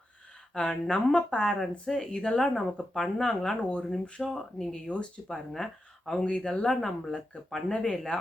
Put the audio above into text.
நம்ம பேரண்ட்ஸு இதெல்லாம் நமக்கு பண்ணாங்களான்னு ஒரு நிமிஷம் நீங்கள் யோசிச்சு பாருங்கள். அவங்க இதெல்லாம் நம்மளுக்கு பண்ணவே இல்லை.